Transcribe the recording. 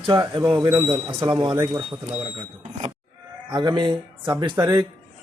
এবং অভিনন্দন। আসসালামু আলাইকুম রহমতুল্লাহ বারাকাতুহু। আগামী 26 তারিখ।